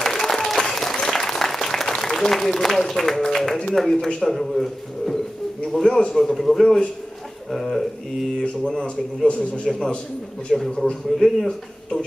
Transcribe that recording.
Я ей желаю, чтобы эта энергия точно так же бы не убавлялась, только прибавлялась, и чтобы она, так сказать, выплескивалась на всех нас во всех ее хороших проявлениях, в том